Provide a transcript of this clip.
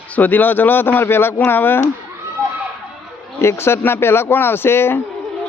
શોધી લાવો. ચલો, તમારે પહેલાં કોણ આવે? 61ના પહેલાં કોણ આવશે?